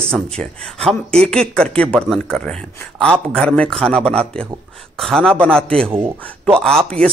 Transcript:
समझें, हम एक एक करके वर्णन कर रहे हैं। आप घर में खाना बनाते हो तो आप ये।